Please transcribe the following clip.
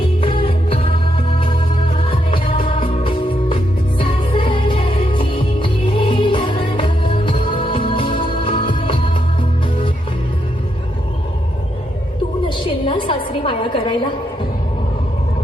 तू नसशील ना सासरी माया करायला?